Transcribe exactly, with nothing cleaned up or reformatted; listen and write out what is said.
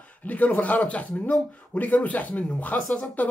اللي كانوا في الحرم تحت منهم واللي كانوا تحت منهم، خاصة.